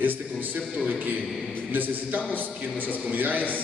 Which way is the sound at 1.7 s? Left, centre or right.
Right.